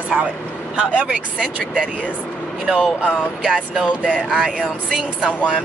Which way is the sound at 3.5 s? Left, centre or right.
Right.